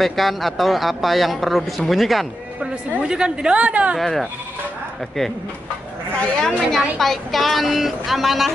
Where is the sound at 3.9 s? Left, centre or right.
Centre.